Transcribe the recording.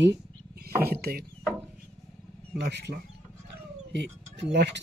इथं एक लास्टला, हे लास्ट.